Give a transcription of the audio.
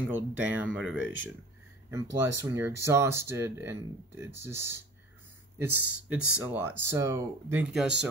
Damn motivation. And plus, when you're exhausted, and it's just, it's a lot. So thank you guys so